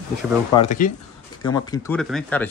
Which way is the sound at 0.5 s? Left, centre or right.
Left.